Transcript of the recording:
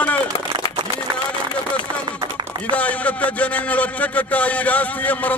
ഈ നാടിന്റെ പ്രശ്നം ഇതാ. ഇവിടുത്തെ ജനങ്ങൾ ഒറ്റക്കെട്ടായി രാഷ്ട്രീയം മറന്ന്.